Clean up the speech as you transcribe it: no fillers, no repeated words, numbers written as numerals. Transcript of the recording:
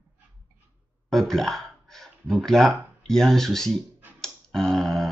Hop là. Donc là, il y a un souci.